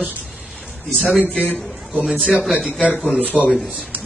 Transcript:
Y saben que comencé a platicar con los jóvenes.